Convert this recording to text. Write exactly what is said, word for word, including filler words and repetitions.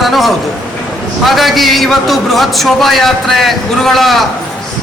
ಹೌದು. ಹಾಗಾಗಿ ಇವತ್ತು ಬೃಹತ್ ಶೋಭಾಯಾತ್ರೆ ಗುರುಗಳ.